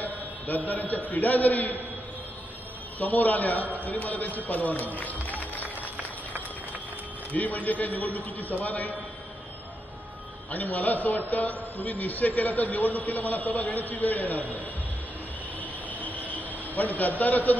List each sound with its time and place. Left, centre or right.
0.0 s a man's voice: left
3.0 s a man's voice: left
5.4 s music: left
7.3 s a man's voice: left
10.5 s a man's voice: left
15.6 s vehicle: left
16.4 s a sound: left
17.2 s a man's voice: left